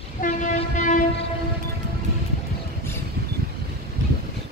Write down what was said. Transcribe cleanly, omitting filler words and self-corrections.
(no speech)